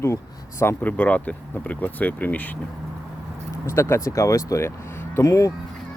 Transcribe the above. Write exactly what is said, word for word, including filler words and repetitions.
Сам прибирати, наприклад, своє приміщення. Ось така цікава історія. Тому.